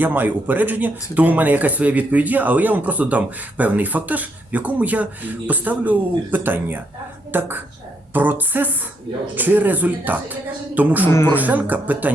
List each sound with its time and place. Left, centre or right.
0.0 s speech: right